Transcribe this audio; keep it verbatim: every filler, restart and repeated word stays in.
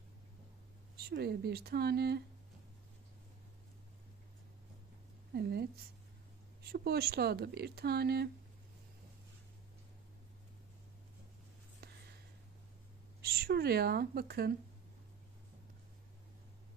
Şuraya bir tane. Evet. Şu boşluğa da bir tane. Şuraya bakın.